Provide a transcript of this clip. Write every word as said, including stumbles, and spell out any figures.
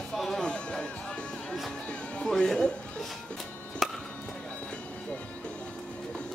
Forty-eight.